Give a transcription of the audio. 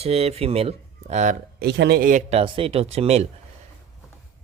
Female, আর এইখানে এই একটা আছে, এটা হচ্ছে মেল।